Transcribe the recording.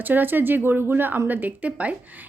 সচরাচর যে গরুগুলো আমরা দেখতে পাই,